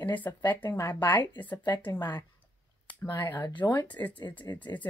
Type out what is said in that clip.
And it's affecting my bite. It's affecting my joints. It's